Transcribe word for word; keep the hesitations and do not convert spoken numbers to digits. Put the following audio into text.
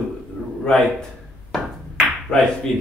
Right, right spin.